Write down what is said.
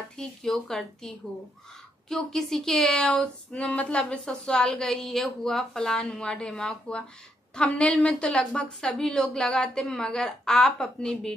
ही क्यों करती हो, क्यों किसी के मतलब ससुराल गई, ये हुआ, फलान हुआ, ढेमाक हुआ। थंबनेल में तो लगभग सभी लोग लगाते, मगर आप अपनी।